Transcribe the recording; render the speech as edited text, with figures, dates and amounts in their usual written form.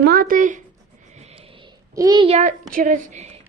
Мати. І я через.